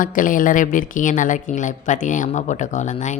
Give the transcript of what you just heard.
மக்களை எல்லோரும் எப்படி இருக்கீங்க? நல்லா இருக்கீங்களா? இப்போ பார்த்தீங்கன்னா எங்கள் அம்மா போட்ட கோலம் தான்.